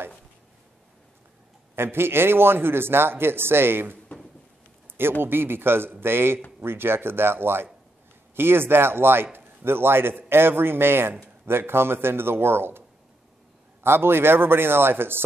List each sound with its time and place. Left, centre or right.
1.8 s a man's voice: right
4.8 s a sound: right
5.2 s a man's voice: right
13.8 s a man's voice: right